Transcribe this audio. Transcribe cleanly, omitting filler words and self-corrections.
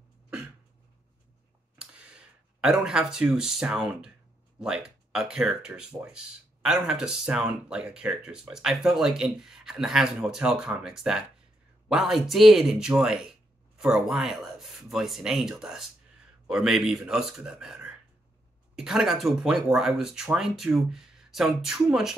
I don't have to sound like a character's voice. I don't have to sound like a character's voice. I felt like in the Hazbin Hotel comics that while I did enjoy for a while of voicing Angel Dust, or maybe even Husk for that matter, it kind of got to a point where I was trying to sound too much.